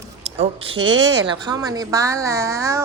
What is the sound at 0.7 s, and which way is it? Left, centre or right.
Speech, right.